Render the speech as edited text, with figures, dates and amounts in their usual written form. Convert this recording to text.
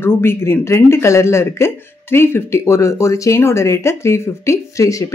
Ruby green ரெண்டு கலரில் இருக்குது. 350 ஒரு செயினோட rate 350 free shipping.